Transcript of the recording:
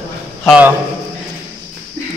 हाँ।